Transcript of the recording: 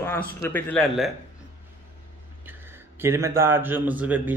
Ansiklopedilerle kelime dağarcığımızı ve